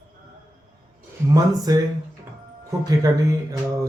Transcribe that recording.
मनसे खूप ठिकाणी.